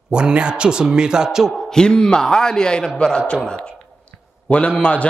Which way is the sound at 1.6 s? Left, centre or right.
Centre.